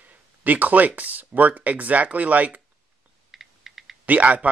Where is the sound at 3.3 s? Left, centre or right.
Centre.